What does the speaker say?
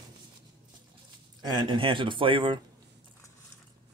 And enhances the flavor.